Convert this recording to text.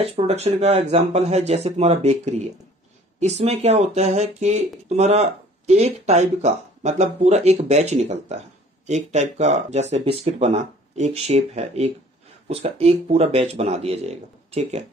Batch production का example है जैसे तुम्हारा बेकरी है, इसमें क्या होता है कि तुम्हारा एक टाइप का मतलब पूरा एक बैच निकलता है, एक टाइप का जैसे बिस्किट बना, एक शेप है, एक उसका एक पूरा बैच बना दिया जाएगा, ठीक है।